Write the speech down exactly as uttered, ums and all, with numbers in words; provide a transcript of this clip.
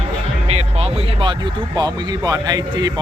เพจป๋อมือคีย์บอร์ด YouTube ป๋อมือคีย์บอร์ด ไอ จี